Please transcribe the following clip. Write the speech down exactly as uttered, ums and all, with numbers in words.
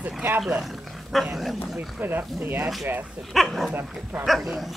The tablet, and we put up the address and it pulls up your property.